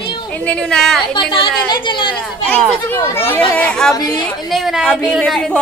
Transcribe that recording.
इनने नहीं बनाया, इनने नहीं बनाया। हाँ, ये है अभी, अभी ने भी।